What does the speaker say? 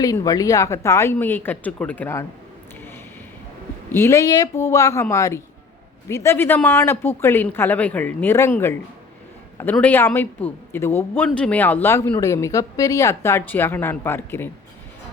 வழியாக தாய்மையை கற்றுக் கொடுக்கிறான். இலையே பூவாக மாறி விதவிதமான பூக்களின் கலவைகள், நிறங்கள், அதனுடைய அமைப்பு, இது ஒவ்வொன்றுமே அல்லாஹ்வினுடைய மிகப்பெரிய அத்தாட்சியாக நான் பார்க்கிறேன்.